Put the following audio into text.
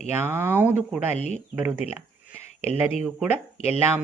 ಯಾವುದು ಕೂಡ ಅಲ್ಲಿ ಬರುವುದಿಲ್ಲ. ಎಲ್ಲರಿಗೂ ಕೂಡ ಎಲ್ಲ.